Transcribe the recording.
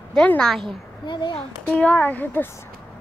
They're not here. Yeah, they are. They are. I heard this.